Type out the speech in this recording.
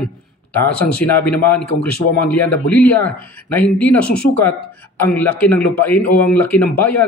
Taas ang sinabi naman ni Congresswoman Lianda Bolilia na hindi nasusukat ang laki ng lupain o ang laki ng bayan.